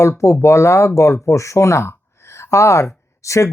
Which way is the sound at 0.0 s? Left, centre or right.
Left.